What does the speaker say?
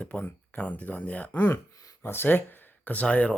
Te pawn kan rawn ti dawn nia. Umm mahse ka zai erawh.